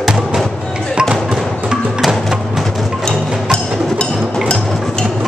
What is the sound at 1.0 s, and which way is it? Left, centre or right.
Music, centre.